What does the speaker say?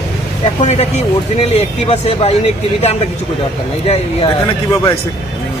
এখন এটা কি অরিজিনালি অ্যাক্টিভ আছে বা ইনঅ্যাক্টিভ, এটা আমরা কিছু করতে পারতাম না। এটা এখানে কিভাবে আইছে?